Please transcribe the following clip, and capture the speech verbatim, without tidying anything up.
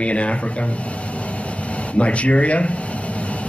In Africa, Nigeria.